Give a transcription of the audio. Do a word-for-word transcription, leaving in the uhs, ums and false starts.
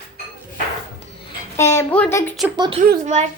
Ee, burada küçük botumuz var.